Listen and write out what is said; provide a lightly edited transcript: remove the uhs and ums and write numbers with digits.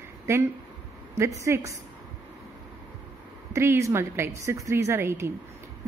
Then with 6, 3 is multiplied. 6 3s are 18.